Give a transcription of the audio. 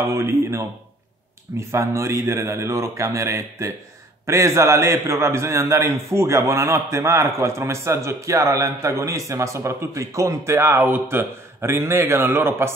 Tavolino. Mi fanno ridere dalle loro camerette. Presa la lepre, ora bisogna andare in fuga. Buonanotte Marco. Altro messaggio chiaro alle antagoniste, ma soprattutto i Conte out rinnegano il loro passato.